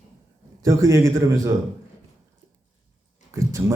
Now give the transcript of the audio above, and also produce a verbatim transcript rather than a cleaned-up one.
저 그 얘기 들으면서 그 정말.